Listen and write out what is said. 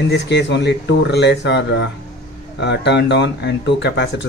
In this case, only two relays are turned on and two capacitors.